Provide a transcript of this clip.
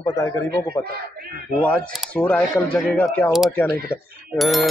पता है, गरीबों को पता है। वो आज सो रहा है, कल जगेगा, क्या होगा क्या नहीं पता।